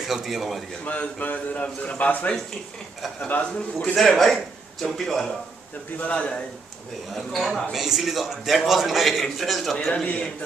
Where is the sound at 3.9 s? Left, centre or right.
Centre.